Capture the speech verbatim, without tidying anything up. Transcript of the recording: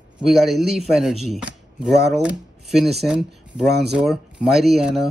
We got a Leaf Energy, Grotle, Finizen, Bronzor, Mightyena,